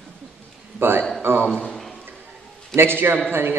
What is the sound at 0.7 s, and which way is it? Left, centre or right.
Speech, right.